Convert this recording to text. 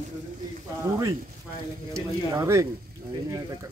Puri Garing. Nah, ini dekat.